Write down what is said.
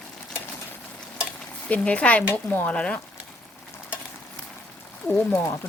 เป็นคล้ายๆหมกหม้อแล้วเนาะ อูหม้อ